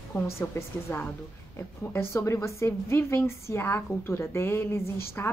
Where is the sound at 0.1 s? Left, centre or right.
Left.